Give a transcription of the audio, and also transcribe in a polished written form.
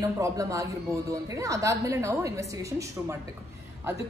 Problem ಆಗಿರ್ಬೋದು ಅಂತೇಳಿ ಅದಾದ್ಮೇಲೆ ನಾವು ಇನ್ವೆಸ್ಟಿಗೇಷನ್ ಶುರು ಮಾಡಬೇಕು. ಅದು.